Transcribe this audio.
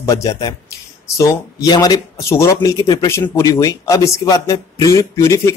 बच जाता है। सो ये हमारी sugar of milk की प्रिपरेशन पूरी हुई। अब इसके बाद में प्यूरिफिकेशन।